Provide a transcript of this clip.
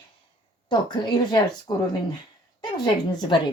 Так, і вже скоро він, та вже він зварив.